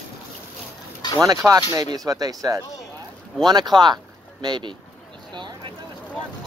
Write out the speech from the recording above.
1 o'clock maybe is what they said. 1 o'clock maybe.